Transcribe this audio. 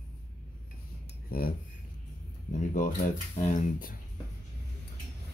Okay, let me go ahead and